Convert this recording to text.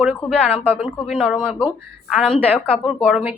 পরে খুবই আরাম পাবেন, খুবই নরম এবং আরামদায়ক কাপড় গরমে।